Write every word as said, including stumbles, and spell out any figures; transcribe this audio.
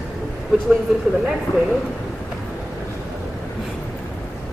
Which leads into the next thing.